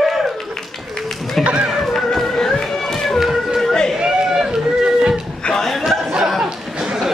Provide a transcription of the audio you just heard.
Hey.